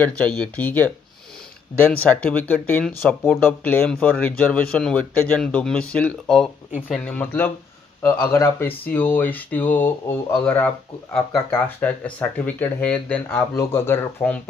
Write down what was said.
चाहिए, ठीक है। Then certificate in support of claim for reservation weightage and domicile of if any, मतलब अगर आप SC हो, ST हो, अगर आपका कास्ट सर्टिफिकेट है, then आप लोग अगर फॉर्म।